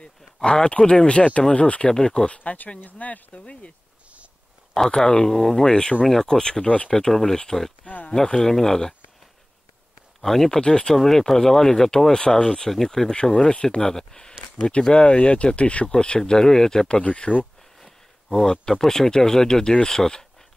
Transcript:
А откуда им взять-то маньчжурский абрикос? А что, не знаешь, что вы есть? А как мы есть, у меня косточка 25 рублей стоит. Нахрен им надо? Они по 300 рублей продавали готовые саженцы. Им еще вырастить надо. У тебя, я тебе 1000 косточек дарю, я тебя подучу. Вот. Допустим, у тебя взойдет 900.